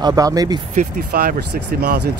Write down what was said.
About maybe 55 or 60 miles into